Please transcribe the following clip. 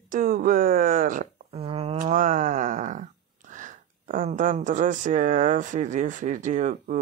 YouTuber. Mwah. Tonton terus ya video-video.